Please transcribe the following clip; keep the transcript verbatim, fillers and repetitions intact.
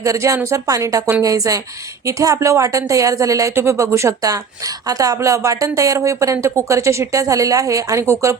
गरजेनुसार पाणी टाकून घ्यायचं आहे. इथे आपलं वाटण तयार झालेलं आहे, तुम्ही बघू शकता. आता आपलं वाटण तयार होईपर्यंत कुकरच्या शिट्ट्या झालेल्या आहे आणि कुकर.